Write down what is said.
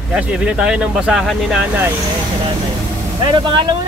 Guys, bibili tayo ng basahan ni nanay. Ayan si nanay. Ay, ano pangalan mo?